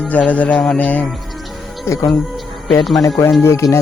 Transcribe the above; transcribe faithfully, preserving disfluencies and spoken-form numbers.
যারা যারা মানে এখন পেট মানে কয়েন দিয়ে কিনা।